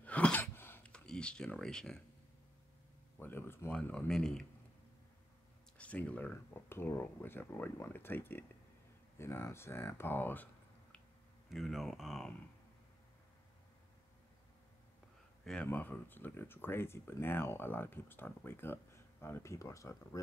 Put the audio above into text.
From each generation, whether it was one or many, singular or plural, whichever way you want to take it. You know what I'm saying? Pause. You know, yeah, motherfuckers look at you crazy, but now a lot of people start to wake up. A lot of people are starting to realize.